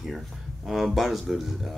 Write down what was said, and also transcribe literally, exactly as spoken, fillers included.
Here, uh, about as good as. Uh,